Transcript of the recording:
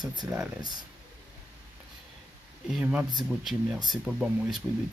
Santi l alèz. E m ap di Bondye mèsi pou l ban m yon espri de.